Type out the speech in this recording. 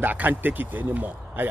I can't take it anymore. I